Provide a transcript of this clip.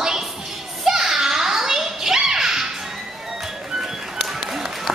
Sally Cat!